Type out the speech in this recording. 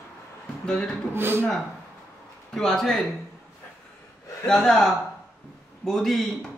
দরজাটা একটু খুলুন না, কেউ আছেন? দাদা, বৌদি।